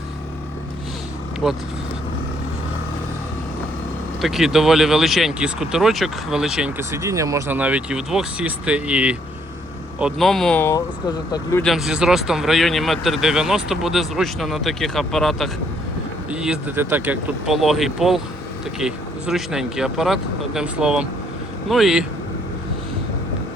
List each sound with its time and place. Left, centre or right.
1.4 s speech: centre
4.2 s speech: centre
11.6 s speech: centre